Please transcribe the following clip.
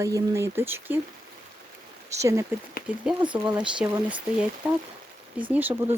Їм ниточки. Ще не підв'язувала, ще вони стоять так. Пізніше буду.